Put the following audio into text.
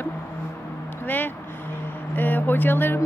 Ve hocalarım.